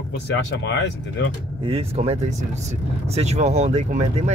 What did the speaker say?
Que você acha mais, entendeu? Isso, comenta aí. Se você tiver um Honda aí, comenta aí.